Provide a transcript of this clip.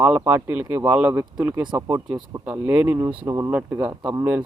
వాళ్ళ పార్టీలకి వాళ్ళ వ్యక్తులకి సపోర్ట్ చేసుకుంటా లేని న్యూస్ను ఉన్నట్టుగా తమ్నేల్స్.